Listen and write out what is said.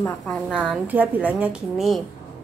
Makanan. Dia bilangnya gini.